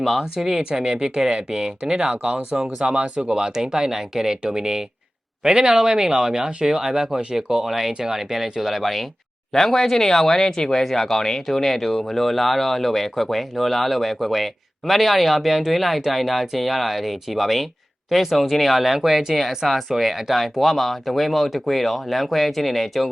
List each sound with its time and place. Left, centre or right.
0.0 s speech: centre
0.6 s speech: right; by 23.0 s centre